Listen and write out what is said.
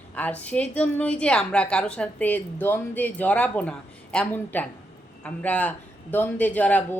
আর সেই জন্যই যে আমরা কারোর সাথে দ্বন্দ্বে জড়াবো না এমনটা না, আমরা দ্বন্দ্বে জড়াবো।